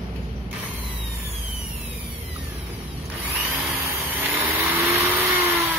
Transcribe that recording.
(no speech)